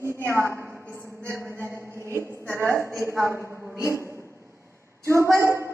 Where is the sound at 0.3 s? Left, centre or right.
Right.